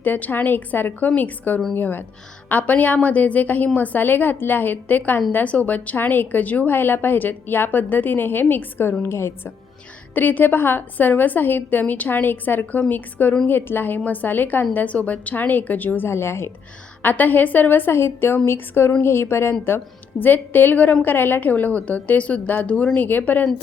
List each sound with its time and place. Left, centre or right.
0.0 s a woman's voice: left
10.2 s a woman's voice: left
16.0 s a woman's voice: left
17.0 s a woman's voice: left
20.2 s a woman's voice: left